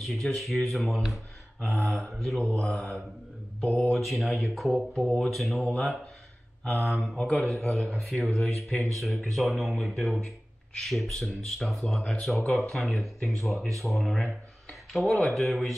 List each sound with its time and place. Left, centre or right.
0.0 s speech: centre
2.4 s speech: left
2.7 s speech: centre